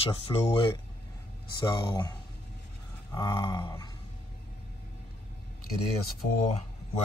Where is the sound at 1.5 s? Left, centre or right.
Centre.